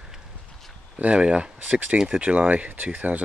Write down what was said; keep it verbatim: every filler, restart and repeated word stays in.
There we are, sixteenth of July two thousand.